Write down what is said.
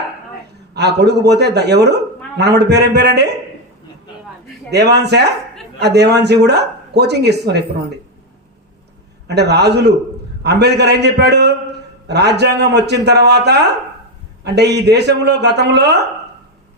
ఆ కొడుకు పోతే ఎవరు? మనమడి పేరేం పేరండి? దేవాంశ. ఆ దేవాంశి కూడా కోచింగ్ ఇస్తున్నారు ఇప్పుడు నుండి. అంటే రాజులు, అంబేద్కర్ ఏం చెప్పాడు? రాజ్యాంగం వచ్చిన తర్వాత అంటే ఈ దేశంలో గతంలో